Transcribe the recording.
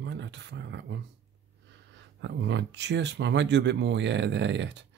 Might have to file that one. That one I might do a bit more, yeah, there yet.